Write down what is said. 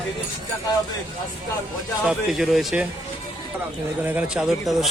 সব কিছু রয়েছে। এখানে চাদর টাদর।